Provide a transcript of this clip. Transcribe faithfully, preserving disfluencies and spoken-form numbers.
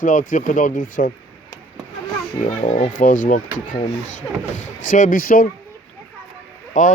Altıya kadar dursan. Ya fazla vakti kalmış. Sen bir sor.